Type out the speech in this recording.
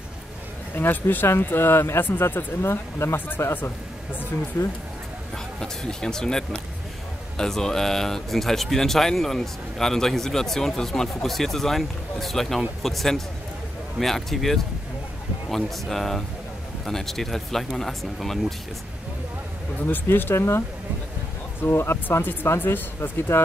Enger Spielstand im ersten Satz als Ende und dann machst du zwei Asse. Was ist das für ein Gefühl? Ja, natürlich ganz schön nett, ne? Also die sind halt spielentscheidend und gerade in solchen Situationen versucht man fokussiert zu sein. Ist vielleicht noch ein Prozent mehr aktiviert und dann entsteht halt vielleicht mal ein Ass, ne, wenn man mutig ist. Und so eine Spielstände, so ab 2020, was geht da?